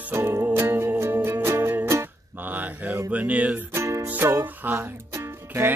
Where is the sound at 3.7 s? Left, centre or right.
Right.